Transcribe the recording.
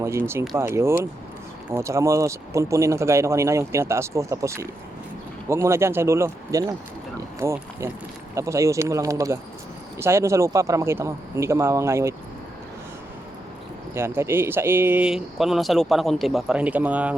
May ginseng pa, yun. O, tsaka mo punpunin ng kagaya no kanina yung tinataas ko. Tapos, wag mo na dyan sa dulo. Dyan lang. Oh, yan. Tapos ayusin mo lang kung baga. Isayad mo sa lupa para makita mo. Hindi ka mawangayot. Yan, kahit kuhan mo lang sa lupa na konti ba para hindi ka mga.